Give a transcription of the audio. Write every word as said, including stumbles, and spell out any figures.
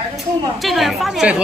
这个发电。